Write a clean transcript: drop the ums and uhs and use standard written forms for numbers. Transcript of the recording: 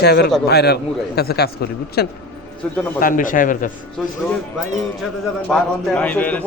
সাহেবের ভাইরার কাছে কাজ করি, বুঝছেন? 14 নম্বর। তানভীর সাহেবের কাছে। 14, 12, 13, 14।